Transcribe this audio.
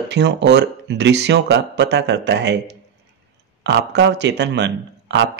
तथ्यों और दृश्यों का पता करता है। आपका अवचेतन मन आपके।